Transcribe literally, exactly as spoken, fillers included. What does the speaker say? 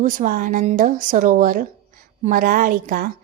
Swanand Sarovar, Maralika.